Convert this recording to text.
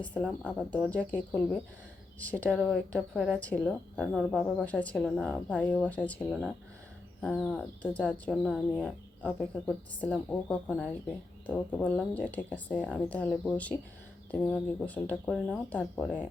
করতেছিলাম, আবার দরজা কে খুলবে সেটারও একটা ফেরা ছিল, কারণ ওর বাবা বাসায় ছিল না, ভাইও বাসায় ছিল না। তো যার জন্য আমি অপেক্ষা করতেছিলাম ও কখন আসবে। তো ওকে বললাম যে ঠিক আছে আমি তাহলে বসি, তুমি আগে গোসলটা করে নাও, তারপরে।